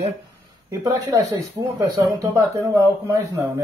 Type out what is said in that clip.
E para tirar essa espuma, pessoal, não estou batendo o álcool mais não, né?